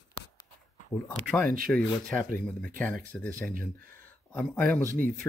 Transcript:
Well, I'll try and show you what's happening with the mechanics of this engine. I almost need